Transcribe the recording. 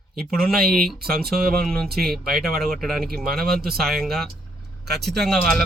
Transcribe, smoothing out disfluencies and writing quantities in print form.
ఇప్పుడున్న ఈ సంక్షోభం నుంచి బయటపడగొట్టడానికి మన వంతు సాయంగా ఖచ్చితంగా వాళ్ళ.